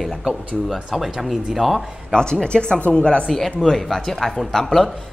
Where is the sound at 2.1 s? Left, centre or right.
Left.